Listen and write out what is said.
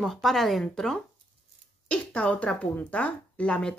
Para adentro, esta otra punta la metemos.